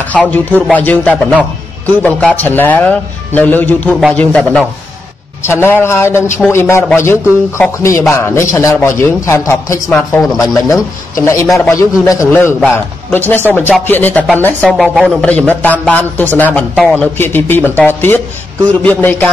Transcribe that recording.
Account YouTube របស់យើងតែប៉ុណ្ណោះគឺបង្កើត channel នៅលើ YouTube របស់យើងតែប៉ុណ្ណោះ។ Channel ហើយនិងឈ្មោះ email របស់យើងគឺខុសគ្នាបាទនេះ channel របស់យើង Time Top Tech Smartphone អម្បាញ់មិញហ្នឹងចំណែក email របស់យើងគឺនៅខាងលើបាទដូច្នេះសូមបញ្ចប់ភាគនេះតែប៉ុណ្ណេះសូមបងប្អូននិងប្រិយមិត្តតាមដានទស្សនាបន្តនៅភាគទី2បន្តទៀតគឺរបៀបនៃការ។